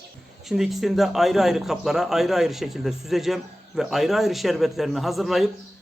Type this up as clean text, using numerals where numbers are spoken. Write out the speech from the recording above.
Şimdi ikisini de ayrı ayrı kaplara ayrı ayrı şekilde süzeceğim ve ayrı ayrı şerbetlerini hazırlayıp.